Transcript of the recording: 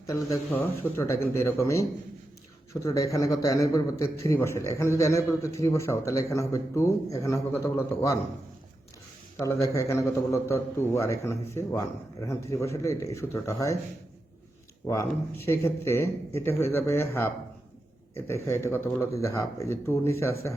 তাহলে দেখো, সূত্রটা কিন্তু এরকমই। সূত্রটা এখানে কত? এনের পরিবর্তে থ্রি বসাইলে, এখানে যদি এনের পরিবর্তে থ্রি বসাও, তাহলে এখানে হবে টু, এখানে হবে কত বলতো? ওয়ান। তাহলে দেখো, এখানে কত বলতো? টু, আর এখানে হচ্ছে ওয়ান। এখানে থ্রি বসালে এটা এই সূত্রটা হয় ওয়ান। সেই ক্ষেত্রে এটা হয়ে যাবে হাফ। এটা কত বলতো? যে হাফ, এই যে টু নিচে আছে।